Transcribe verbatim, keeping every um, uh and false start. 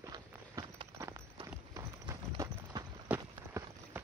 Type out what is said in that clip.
(no speech)